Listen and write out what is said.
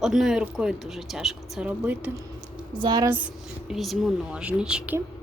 Одною рукою дуже тяжко це робити. Зараз візьму ножнички.